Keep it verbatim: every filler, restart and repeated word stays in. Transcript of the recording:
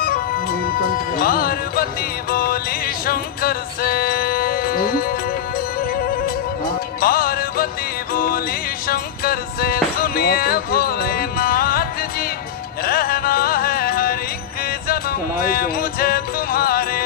नीलकंठ। पार्वती बोली शंकर से, पार्वती बोली शंकर से, सुनिए भोलेनाथ जी, रहना है हर एक जन्म में मुझे तुम्हारे।